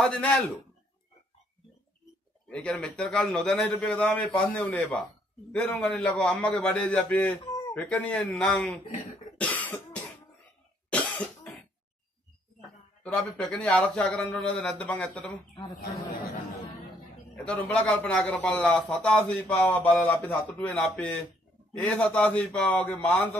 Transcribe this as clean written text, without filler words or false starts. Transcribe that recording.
නෑලු. ඒ කියන්නේ මෙච්චර කාල නොදැන හිටපු එක තමයි මේ ප්‍රශ්නේ වුනේ බා. තේරුම් ගනින්නකෝ අම්මගේ බඩේදී අපි පෙකණියෙන් නම් එතකොට අපි පෙකණිය ආරක්ෂා කරන්න ඕනද නැද්ද බං ඇත්තටම? ආරක්ෂා කරන්න ඕන. එතකොට උඹලා කල්පනා කරපල්ලා සතා සීපාව බලලා අපි සතුටු වෙන අපේ ඒ සතා සීපාවගේ මාංශ.